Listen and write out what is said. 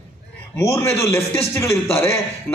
ಮೂರನೇದು ಲೆಫ್ಟಿಸ್ಟ್ಗಳಿರ್ತಾರೆ.